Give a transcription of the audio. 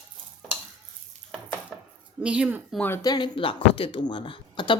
मी हे मळते आणि दाखवते तुम्हाला. आता.